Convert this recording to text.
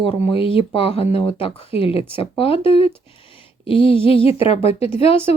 Форму, її пагони отак хиляться, падають, і її треба підв'язувати.